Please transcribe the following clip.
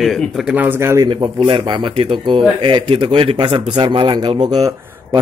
Terkenal sekali nih, populer Pak Ahmad di toko, di tokonya di Pasar Besar Malang. Kalau mau ke